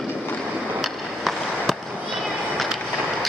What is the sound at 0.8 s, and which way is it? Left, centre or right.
Skateboard, centre.